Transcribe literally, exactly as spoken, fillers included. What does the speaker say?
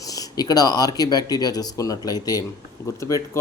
ఇక్కడ archaea bacteria చూసుకున్నట్లయితే గుర్తుపెట్టుకో.